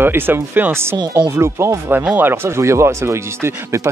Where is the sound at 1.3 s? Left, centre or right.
Right.